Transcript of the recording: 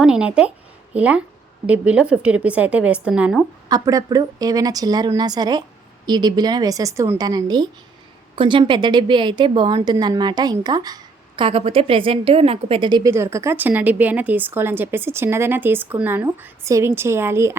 నేనైతే ఇలా డిబ్బీలో 50 రూపీస్ అయితే వేస్తున్నాను. అప్పుడప్పుడు ఏవైనా చిల్లర ఉన్నా సరే ఈ డిబ్బీలోనే వేసేస్తూ ఉంటానండి. కొంచెం పెద్ద డిబ్బీ అయితే బాగుంటుందన్నమాట. ఇంకా కాకపోతే ప్రజెంట్ నాకు పెద్ద డిబ్బీ దొరకక చిన్న డిబ్బీ అయినా తీసుకోవాలని చెప్పేసి చిన్నదైనా తీసుకున్నాను. సేవింగ్ చేయాలి.